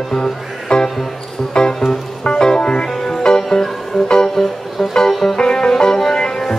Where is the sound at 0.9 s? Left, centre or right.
Centre.